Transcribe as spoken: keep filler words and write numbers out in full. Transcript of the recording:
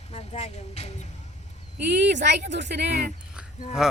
ই জায়গা ধরছে রে। হ্যাঁ।